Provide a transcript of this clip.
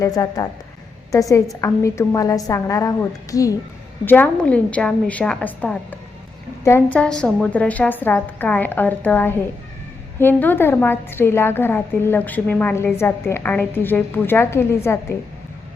जातात. तसेच आम्ही तुम्हाला सांगणार आहोत की ज्या मुलींच्या मिशा असतात त्यांचा समुद्रशास्त्रात काय अर्थ आहे. हिंदू धर्मात स्त्रीला घरातील लक्ष्मी मानले जाते आणि तिची पूजा केली जाते.